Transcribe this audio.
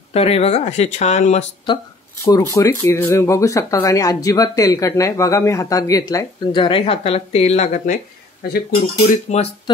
तर हे बघा, असे छान मस्त कुरकुरीत इथे तुम्ही बघू शकतात आणि अजिबात तेलकट नाही. बघा, मी हातात घेतलाय पण जराही हाताला तेल लागत नाही. असे कुरकुरीत मस्त.